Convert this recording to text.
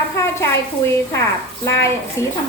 ผ้าชายคุยค่ะ ลายสีธรรม